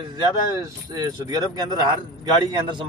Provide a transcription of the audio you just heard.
ज़्यादा सऊदी अरब के अंदर हर गाड़ी के अंदर।